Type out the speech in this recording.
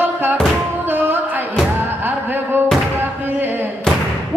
Gudood cayaar bay wada xireen.